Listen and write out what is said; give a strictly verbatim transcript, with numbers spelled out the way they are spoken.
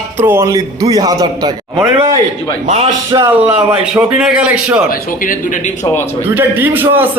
মাত্র অনলি দুই হাজার টাকা। মনির ভাই। জি ভাই। মাশাআল্লাহ ভাই, শৌখিনের কালেকশন। ভাই, শৌখিনের দুইটা ডিম সহ আছে ভাই। দুইটা ডিম সহ আছে।